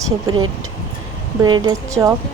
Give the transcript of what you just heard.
ব্রেডের chop.